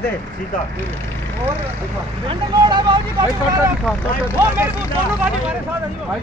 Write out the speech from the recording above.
सीधा। अंडरलोड है बाबूजी गाड़ी। वो मेरे को दोनों गाड़ी हमारे साथ है।